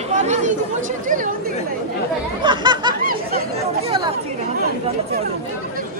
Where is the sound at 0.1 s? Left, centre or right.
Right.